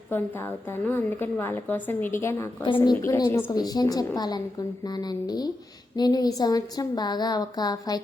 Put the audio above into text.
తాగుతాను. అందుకని వాళ్ళ కోసం విడిగా, నా కోసం ఇక్కడ మీకు నేను ఒక విషయం చెప్పాలనుకుంటున్నానండి. నేను ఈ సంవత్సరం బాగా ఒక 5